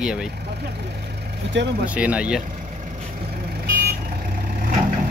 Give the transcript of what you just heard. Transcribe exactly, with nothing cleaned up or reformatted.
है भाई, मशीन आई है।